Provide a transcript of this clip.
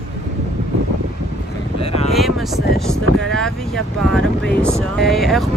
Είμαστε στο καράβι για Πάρο πίσω. Έχουμε